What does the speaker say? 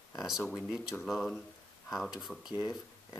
So we need to learn how to forgive.